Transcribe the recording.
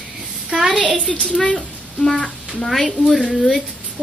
Care este cel mai urât?